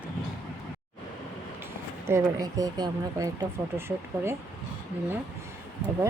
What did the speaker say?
তো এবার একে একে আমরা কয়েকটা ফটোশ্যুট করে নিলাম। এবার।